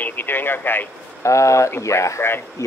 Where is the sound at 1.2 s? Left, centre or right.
Left.